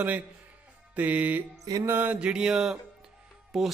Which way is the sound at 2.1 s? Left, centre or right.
Centre.